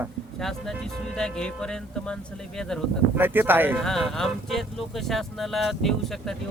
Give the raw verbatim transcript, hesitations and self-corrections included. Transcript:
शासनाची सुविधा घेईपर्यंत माणसं लय बेजार होतात. नाही, ते तर आहे. हा, आमचेच लोक शासनाला देऊ शकतात.